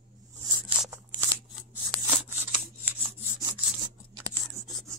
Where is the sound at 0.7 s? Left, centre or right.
Centre.